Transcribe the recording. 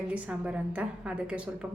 ಸಾಂಬಾರು ಅಂತ. ಅದಕ್ಕೆ ಸ್ವಲ್ಪ.